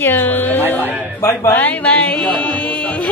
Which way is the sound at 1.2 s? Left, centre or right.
Left.